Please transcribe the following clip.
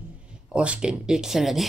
Ostin itselleni.